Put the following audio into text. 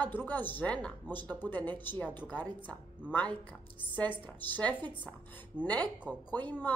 Druga žena može da bude nečija drugarica, majka, sestra, šefica, neko ko ima